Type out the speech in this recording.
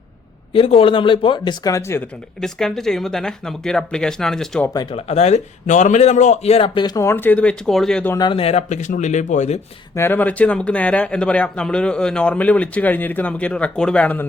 ഈ ഒരു കോൾ നമ്മളിപ്പോൾ ഡിസ്കണക്ട് ചെയ്തിട്ടുണ്ട്. ഡിസ്കണക്ട് ചെയ്യുമ്പോൾ തന്നെ നമുക്ക് ഈ ഒരു ആപ്ലിക്കേഷനാണ് ജസ്റ്റ് ഓപ്പൺ ആയിട്ടുള്ളത്. അതായത് നോർമലി നമ്മൾ ഈ ഒരു ആപ്ലിക്കേഷൻ ഓൺ ചെയ്ത് വെച്ച് കോൾ ചെയ്തുകൊണ്ടാണ് നേരെ ആപ്ലിക്കേഷൻ ഉള്ളിലേക്ക് പോയത്. നേരെ മറിച്ച് നമുക്ക് നേരെ എന്താ പറയുക, നമ്മളൊരു നോർമലി വിളിച്ച് കഴിഞ്ഞിരിക്കും നമുക്ക് ഒരു റെക്കോർഡ് വേണമെന്നുണ്ടെങ്കിൽ.